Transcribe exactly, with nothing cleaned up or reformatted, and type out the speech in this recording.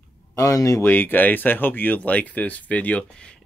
Anyway, guys, I hope you like this video.